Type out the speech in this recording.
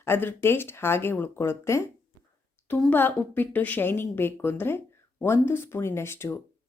ಅದ್ರ ಟೇಸ್ಟ್ ಹಾಗೆ ಉಳ್ಕೊಳ್ಳುತ್ತೆ. ತುಂಬ ಉಪ್ಪಿಟ್ಟು ಶೈನಿಂಗ್ ಬೇಕು ಅಂದರೆ 1 ಸ್ಪೂನಿನಷ್ಟು.